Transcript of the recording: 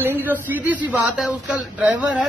Link जो सीधी सी बात है, उसका ड्राइवर है।